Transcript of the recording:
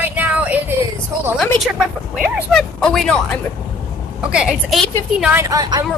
Right now it is, hold on, let me check my, where is my, oh wait, no, okay, it's 8:59. I'm